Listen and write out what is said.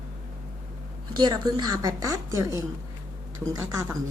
เมื่อกี้เราเพิ่งทาไปแป๊บเดียวเอง ถุงใต้ตาฝั่งนี้